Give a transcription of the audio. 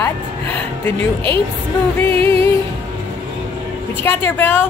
The new Apes movie. What you got there, Bill?